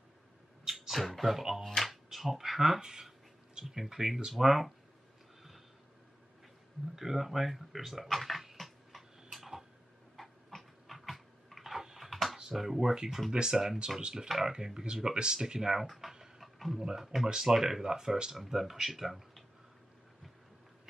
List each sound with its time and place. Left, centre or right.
0.7 s speech: centre
7.0 s a sound: centre
10.1 s dog: centre
12.1 s a sound: centre
12.4 s speech: centre
15.9 s tick-tock: centre
16.5 s a sound: centre
16.8 s speech: centre
18.3 s speech: centre